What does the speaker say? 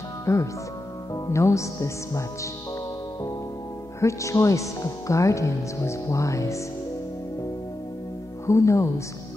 Earth knows this much. Her choice of guardians was wise. Who knows?